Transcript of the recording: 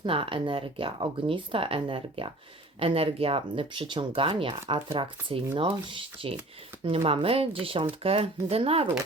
Energia, ognista energia, energia przyciągania, atrakcyjności. Mamy dziesiątkę denarów.